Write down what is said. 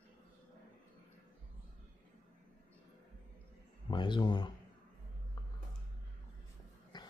Mais uma.